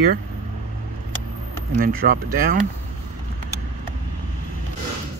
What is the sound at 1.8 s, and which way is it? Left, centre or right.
Speech, right.